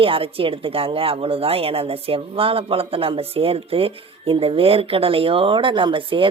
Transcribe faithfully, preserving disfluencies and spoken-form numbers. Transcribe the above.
அரைச்சி எடுத்துக்காங்க, அவ்வளோதான். ஏன்னா அந்த செவ்வாழை பழத்தை நம்ம சேர்த்து இந்த வேர்க்கடலையோடு நம்ம சேர்த்து.